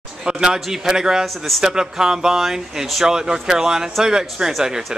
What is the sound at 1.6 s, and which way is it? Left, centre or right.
Speech, centre.